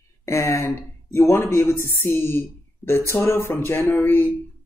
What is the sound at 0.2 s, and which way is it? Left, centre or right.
Speech, left.